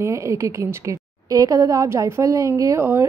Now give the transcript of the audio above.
हैं 1-1 इंच के। एक अदद आप जायफल लेंगे और।